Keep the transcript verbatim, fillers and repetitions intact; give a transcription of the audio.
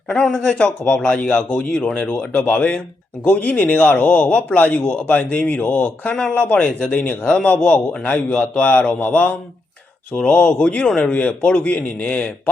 နှစ်ထောင့်နှစ်ဆယ့်ခြောက်ကမ္ဘာဖလားကြီးကဂိုကြီးရိုနယ်ဒိုအတွက်ပါပဲ။ဂိုကြီးအနေနဲ့ကတော့ကမ္ဘာဖလားကြီးကိုအပိုင်သိမ်းပြီးတော့ခမ်းနားလှပတဲ့ဇာတ်သိမ်းနဲ့ကစားသမားဘဝကိုအနားယူရသွားရတော့မှာပါ။ဆိုတော့ဂိုကြီးရိုနယ်ဒိုရဲ့ပေါ်တူဂီအနေနဲ့